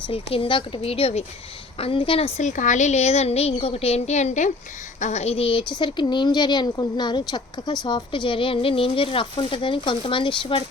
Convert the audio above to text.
అసలు కింద ఒకటి వీడియోవి, అందుకని అసలు ఖాళీ లేదండి. ఇంకొకటి ఏంటి అంటే ఇది వచ్చేసరికి నీమ్ జరీ అనుకుంటున్నారు, చక్కగా సాఫ్ట్ జరీ అండి. నీమ్ జరీ రఫ్ ఉంటుందని కొంతమంది ఇష్టపడుతున్నారు.